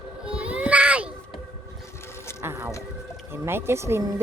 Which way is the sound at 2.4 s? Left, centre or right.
Right.